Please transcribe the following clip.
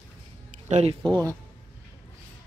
34.